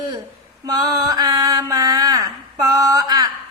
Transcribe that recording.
มอามา ปออะ